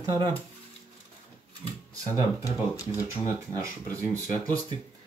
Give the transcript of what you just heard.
I sada bi trebalo izračunati našu brzinu svjetlosti.